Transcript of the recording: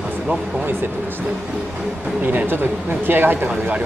ます。6本を1セットとして。いいね、ちょっと気合が入った感じがあり